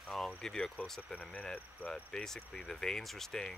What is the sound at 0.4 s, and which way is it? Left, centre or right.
Speech, centre.